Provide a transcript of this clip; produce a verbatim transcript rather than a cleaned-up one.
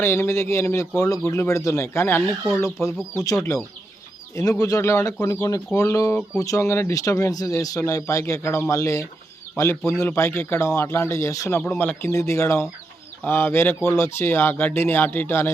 ఎనిమిదికి ఎనిమిది కోళ్ళు గుడ్లు పెడుతున్నాయి, కానీ అన్ని కోళ్ళు పొదుపు కూర్చోట్లేవు. ఎందుకు కూర్చోట్లేవు అంటే కొన్ని కొన్ని కోళ్ళు కూర్చోగానే డిస్టర్బెన్స్ చేస్తున్నాయి, పైకి ఎక్కడం, మళ్ళీ మళ్ళీ పుంజులు పైకి ఎక్కడం అట్లాంటివి చేస్తున్నప్పుడు మళ్ళీ కిందికి దిగడం, వేరే కోళ్ళు వచ్చి ఆ గడ్డిని అటు ఇటు అనేది.